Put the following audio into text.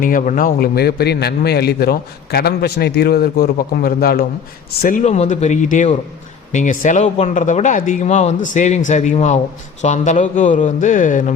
அப்படின்னா உங்களுக்கு மிகப்பெரிய நன்மை அள்ளித்தரும். கடன் பிரச்சனை தீர்வதற்கு ஒரு பக்கம் இருந்தாலும் செல்வம் வந்து பெருகிட்டே வரும். நீங்கள் செலவு பண்ணுறதை விட அதிகமாக வந்து சேவிங்ஸ் அதிகமாகும். ஸோ அந்தளவுக்கு ஒரு வந்து.